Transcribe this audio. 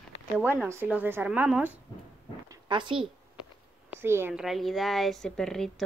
Que bueno, si los desarmamos, así. Sí, en realidad ese perrito.